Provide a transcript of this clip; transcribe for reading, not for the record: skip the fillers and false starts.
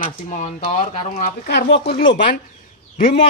Nasi motor karo nglapi karo kowe iki lho, Man. Duwe.